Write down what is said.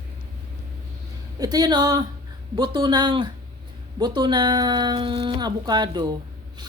Ito yun oh, buto ng avocado.